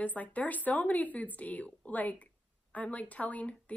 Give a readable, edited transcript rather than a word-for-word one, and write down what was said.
It's like, there are so many foods to eat. Like, I'm like telling the